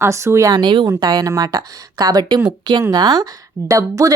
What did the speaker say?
అసూయ అనేవి ఉంటాయన్నమాట. కాబట్టి ముఖ్యంగా డబ్బు.